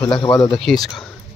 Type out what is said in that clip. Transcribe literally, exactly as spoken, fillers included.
के बाद देखिए इसका।